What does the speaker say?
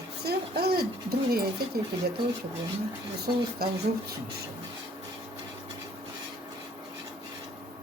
Яйце, але друге яйце тільки для того, щоб соус став жовтішим.